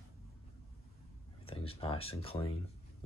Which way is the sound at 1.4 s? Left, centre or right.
Centre.